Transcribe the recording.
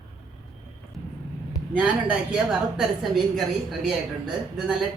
ഞാനുണ്ടാക്കിയ വറുത്തരച്ച മീൻ കറി റെഡിയായിട്ടുണ്ട്. ഇത് നല്ല